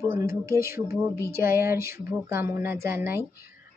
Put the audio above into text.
বন্ধুকে শুভ বিজয়ার শুভ কামনা জানাই।